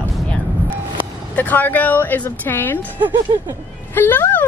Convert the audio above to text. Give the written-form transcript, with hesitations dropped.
Yeah. The cargo is obtained. Hello!